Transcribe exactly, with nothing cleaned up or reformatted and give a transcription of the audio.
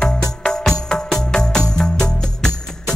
(no speech)